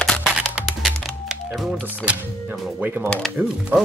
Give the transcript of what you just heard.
Everyone's asleep, and I'm gonna wake them all up. Ooh, oh.